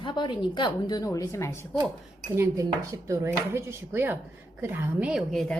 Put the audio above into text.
타버리니까 온도는 올리지 마시고 그냥 160도로 해서 해주시고요. 그 다음에 여기에다가